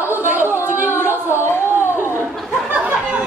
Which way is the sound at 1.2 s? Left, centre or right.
Left.